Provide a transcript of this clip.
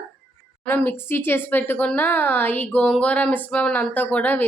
మనం మిక్సీ చేసి పెట్టుకున్న ఈ గోంగూర మిశ్రమం అంతా కూడా.